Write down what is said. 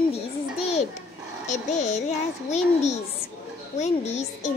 Wendy's is dead. And there is Wendy's. Wendy's.